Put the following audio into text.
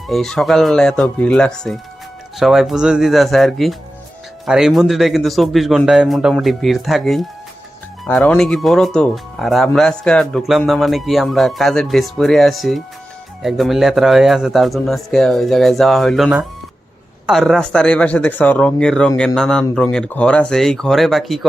এই সকালবেলা এত ভিড় লাগছে, সবাই পুজো দিতেছে আর কি। আর এই মন্দিরটা কিন্তু 24 ঘন্টায় মোটামুটি ভিড় থাকেই, আর অনেকই বড় তো। আর আমরা আজকে আর ঢুকলাম না, মানে কি আমরা কাজের ড্রেস পরে আসি, একদমই লেতরা হয়ে আছে, তার জন্য আজকে ওই জায়গায় যাওয়া হইলো না। আর রাস্তার এই পাশে দেখছো রঙের রঙের নানান রঙের ঘর আছে, এই ঘরে বা কি।